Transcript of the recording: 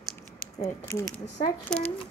Between the sections.